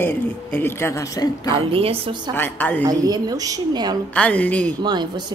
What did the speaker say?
Ele estava sentado. Ali é seu sapato. Ali. Ali é meu chinelo. Ali. Mãe, você.